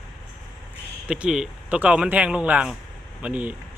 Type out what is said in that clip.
ตะกี้ตัวเก่ามันแทงลงล่างวันนี้